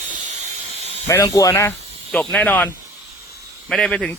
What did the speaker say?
ไม่ต้องกลัวนะ จบแน่นอน ไม่ได้ไปถึง